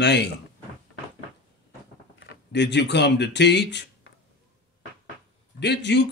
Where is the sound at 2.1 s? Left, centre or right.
Left.